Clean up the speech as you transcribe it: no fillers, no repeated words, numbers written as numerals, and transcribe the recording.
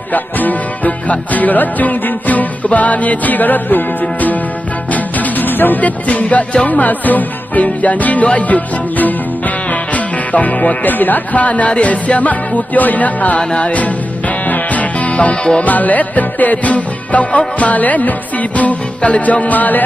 ကဘူး။ ဒုက္ခကြီးကတော့ ကြုံချင်ကြုံ၊ ကမ္ဘာမြေကြီးကတော့ တုန်ချင်တုန်။ ကျောင်းတက်ချိန်က ကျောင်းမှာဆုံး၊ အိမ်ပြန်ရင်တော့ အယုတ်ရှင်ယူ။ တောင်ပေါ်တက်ရင် ခါနာတယ်၊ ဆရာမကိုပြောရင် အာနာတယ်။ တောင်ပေါ်မှာလဲ တက်တဲ့သူ၊ တောင်အောက်မှာလဲ နုစီဘူး၊ ကလကြောင်မှာလဲ။